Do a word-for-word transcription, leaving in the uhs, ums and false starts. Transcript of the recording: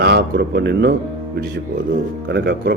నా కృప నిన్ను విడిచిపోదు. కనుక కృప.